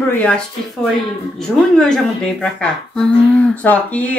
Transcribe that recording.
E acho que foi junho eu já mudei pra cá. Só que